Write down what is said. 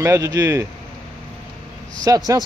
Média de 700.